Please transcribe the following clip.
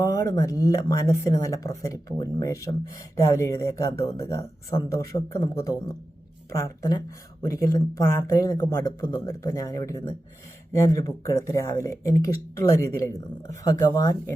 നല്ല മനസ്സിന് നല്ല പ്രസരിപ്പ്, ഉന്മേഷം, രാവിലെ എഴുന്നേക്കാൻ തോന്നുക, സന്തോഷമൊക്കെ നമുക്ക് തോന്നും. പ്രാർത്ഥന ഒരിക്കലും പ്രാർത്ഥനയിൽ നിങ്ങൾക്ക് മടുപ്പും തോന്നരുത്. ഇപ്പോൾ ഞാനിവിടെ ഇരുന്ന് ഞാനൊരു ബുക്കെടുത്ത് രാവിലെ എനിക്കിഷ്ടമുള്ള രീതിയിൽ എഴുതുന്നു. ഭഗവാൻ.